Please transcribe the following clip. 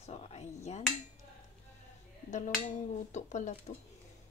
So, ayan. Dalawang luto pala to.